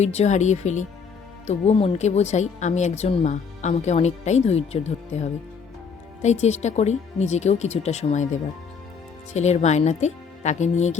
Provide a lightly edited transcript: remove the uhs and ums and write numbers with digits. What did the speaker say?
ধৈর্য হারিয়ে ফেলি। তবুও মনকে বোঝাই আমি একজন মা, আমাকে অনেকটাই ধৈর্য ধরতে হবে। তাই চেষ্টা করি নিজেকেও কিছুটা সময় দেবার। ছেলের বায়নাতে তাকে নিয়ে।